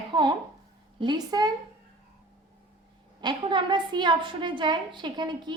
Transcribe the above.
এখন লিসেন। এখন আমরা সি অপশনে যাই, সেখানে কি?